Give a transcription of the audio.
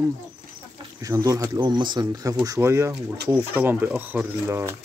عشان دول هتلاقوهم مثلا خافوا شوية، والخوف طبعا بيأخر.